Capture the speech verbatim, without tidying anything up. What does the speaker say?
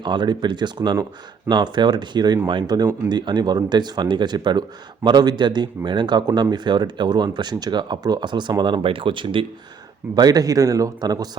Already పెళ్లి చేసుకున్నాను. నా ఫేవరెట్ హీరోయిన్ మా ఇంట్లోనే ఉంది అని వరుణ్ తేజ్ ఫన్నీగా చెప్పాడు. మరో విద్యార్థి మేడం కాకుండా మీ ఫేవరెట్ ఎవరు అని ప్రశ్నించగా అప్పుడు అసలు సమాధానం బయటకు వచ్చింది. బయట హీరోయిన్లలో తనకు.